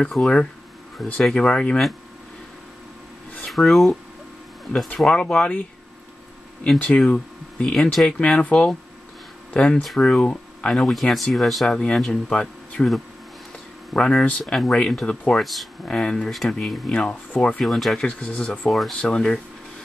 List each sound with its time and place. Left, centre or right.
0.0 s speech: centre
1.3 s speech: centre
3.4 s speech: centre
4.9 s speech: centre
7.1 s speech: centre
9.8 s speech: centre
10.7 s speech: centre
13.9 s speech: centre
15.8 s speech: centre
16.3 s speech: centre
16.9 s speech: centre
17.6 s speech: centre
18.0 s speech: centre
18.7 s speech: centre